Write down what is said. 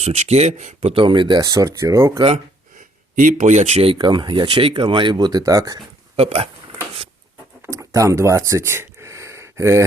Сучки, потім йде сортировка і по ячейкам. Ячейка має бути так. Опа. Там 20.